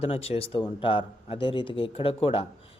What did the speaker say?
చేస్తూ ఉంటారు. అదే రీతిగా ఇక్కడ కూడా.